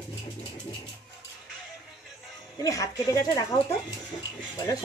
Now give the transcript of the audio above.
তুমি হাত কেটে গেছে দেখাও তো, বলো।